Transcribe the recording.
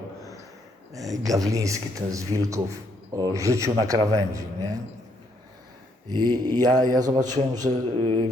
Gawliński, ten z Wilków, o życiu na krawędzi, nie? I ja zobaczyłem, że